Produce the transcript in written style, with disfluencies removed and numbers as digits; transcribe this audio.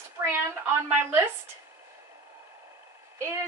Brand on my list is